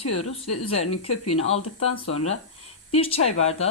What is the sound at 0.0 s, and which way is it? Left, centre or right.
Speech, left.